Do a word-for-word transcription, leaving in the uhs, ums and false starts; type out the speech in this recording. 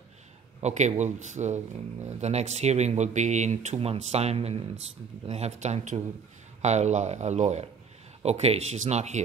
Okay, well, uh, the next hearing will be in two months' time, and they have time to hire a lawyer. Okay, she's not here.